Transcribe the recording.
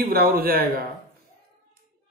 बराबर हो जाएगा।